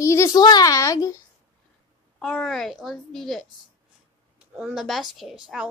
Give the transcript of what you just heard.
See this lag? Alright, let's do this. On the best case,